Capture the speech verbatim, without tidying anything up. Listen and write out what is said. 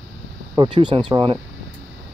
O two sensor on it.